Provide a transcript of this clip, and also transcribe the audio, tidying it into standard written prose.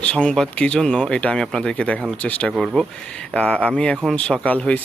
সংবাদ কী জন্য এটা আমি আপনাদেরকে দেখানোর চেষ্টা করব। আমি এখন সকাল হয়েছে।